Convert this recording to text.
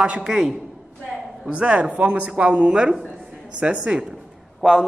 Quem? O zero. Forma-se qual número? 60. Qual